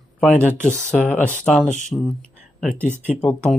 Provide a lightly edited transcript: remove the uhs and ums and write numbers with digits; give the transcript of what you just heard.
Find it just astonishing that these people don't